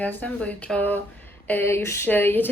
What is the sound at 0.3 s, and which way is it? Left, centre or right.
Speech, left.